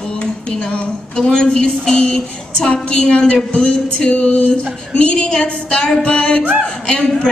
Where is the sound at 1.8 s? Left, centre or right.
Centre.